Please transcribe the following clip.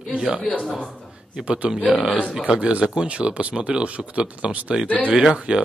И потом и когда я закончил, я посмотрел, что кто-то там стоит в дверях, я